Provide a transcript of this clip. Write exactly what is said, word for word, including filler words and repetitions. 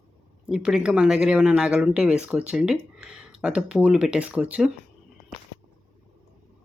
ఇప్పుడు ఇంకా మన దగ్గర ఏమైనా నగలుంటే వేసుకోవచ్చండి. తర్వాత పూలు పెట్టేసుకోవచ్చు.